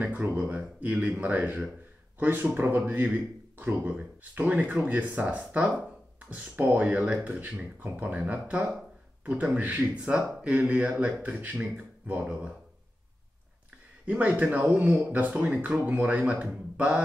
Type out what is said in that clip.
Krugove ili mreže, koji su provodljivi krugovi. Strujni krug je sastav, spoj električnih komponenata putem žica ili električnih vodova. Imajte na umu da strujni krug mora imati bar